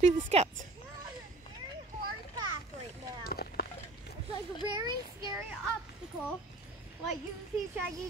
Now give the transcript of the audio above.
Be the scouts. We're on a very hard path right now. It's like a very scary obstacle. Like you can see Shaggy.